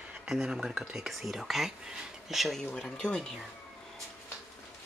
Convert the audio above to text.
And then I'm going to go take a seat, okay? And show you what I'm doing here.